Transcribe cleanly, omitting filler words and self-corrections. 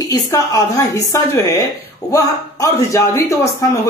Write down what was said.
इसका आधा हिस्सा जो है वह अर्ध जागृत अवस्था में हो।